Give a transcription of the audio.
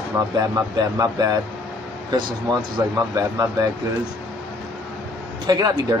My bad, my bad, my bad. Christmas Monster's like, my bad, my bad, cuz. Pick it up, you dirty.